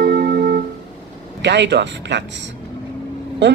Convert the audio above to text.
Geidorfplatz.